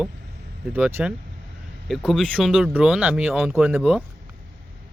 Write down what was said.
দেখতে পাচ্ছেন, খুবই সুন্দর ড্রোন। আমি অন করে নেব।